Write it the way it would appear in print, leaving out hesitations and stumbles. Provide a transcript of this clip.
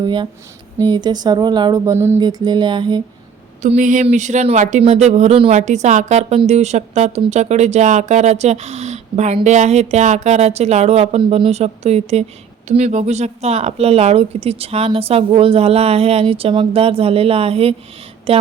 घेऊया. मी इथे सर्व लाडू बनवून घेतलेले आहे. तुम्ही हे मिश्रण वाटीमध्ये भरून वाटीचा आकार पण देऊ शकता. तुमच्याकडे ज्या आकाराचे भांडे आहे त्या आकाराचे लाडू आपण बनवू शकतो. इथे तुम्ही बघू शकता आपला लाडू किती छान असा गोल झाला आहे आणि चमकदार झालेला आहे. त्या.